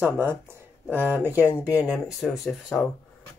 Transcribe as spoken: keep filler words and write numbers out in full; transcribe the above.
Summer. Um, again, B and M exclusive, so.